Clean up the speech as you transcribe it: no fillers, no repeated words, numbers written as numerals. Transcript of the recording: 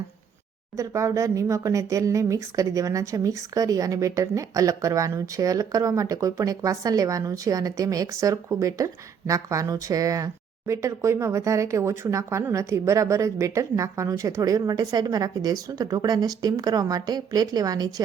હળદર પાવડર, નિમક અને તેલને મિક્સ કરી દેવાના છે. મિક્સ કરી અને બેટરને અલગ કરવાનું છે. અલગ કરવા માટે કોઈપણ એક વાસણ લેવાનું છે અને તેમાં એક સરખું બેટર નાખવાનું છે. બેટર કોઈમાં વધારે કે ઓછું નાખવાનું નથી, બરાબર જ બેટર નાખવાનું છે. થોડી વાર માટે સાઈડમાં રાખી દઈશું. તો ઢોકળાને સ્ટીમ કરવા માટે પ્લેટ લેવાની છે.